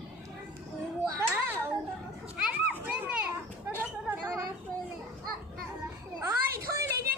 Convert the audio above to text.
哇！I don't finish. 我係推你。